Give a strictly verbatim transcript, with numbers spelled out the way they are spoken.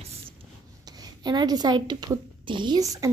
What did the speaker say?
And I decided to put these and.